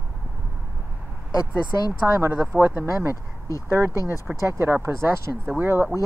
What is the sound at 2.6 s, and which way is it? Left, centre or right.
Speech, right.